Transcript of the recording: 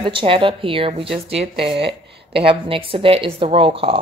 The chat up here, we just did that. They have next to that is the roll call.